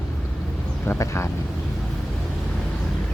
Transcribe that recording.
ชลประทาน